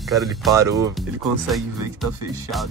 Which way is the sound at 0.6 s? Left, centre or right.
Centre.